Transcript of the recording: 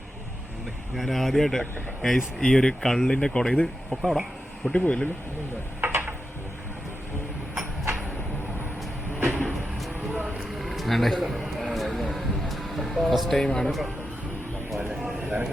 ഞാൻ ആദ്യമായിട്ട് ഗൈസ് ഈ ഒരു കള്ളിന്റെ കുട, ഇത് പൊക്കാടാ പൊട്ടിപ്പോയില്ലല്ലോ. വേണ്ടേ, ഫസ്റ്റ് ടൈമാണ്.